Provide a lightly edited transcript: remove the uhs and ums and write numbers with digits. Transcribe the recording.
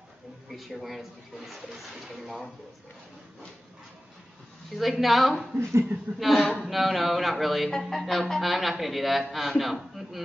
Increase your awareness between the space between your molecules here. She's like, no, no, no, no, not really. No, I'm not going to do that. No.